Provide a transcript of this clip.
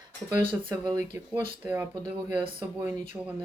По-перше, це великі кошти, а по-друге, з собою нічого не